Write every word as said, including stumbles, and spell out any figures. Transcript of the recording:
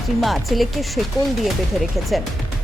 মা ছেলেকে শেকল দিয়ে বেঁধে রেখেছেন।